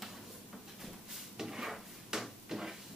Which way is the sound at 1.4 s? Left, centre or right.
Centre.